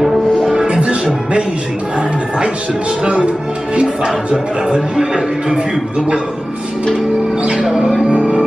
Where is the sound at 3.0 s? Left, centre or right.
Right.